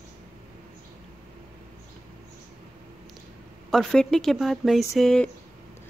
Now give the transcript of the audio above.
और फेंटने के बाद मैं इसे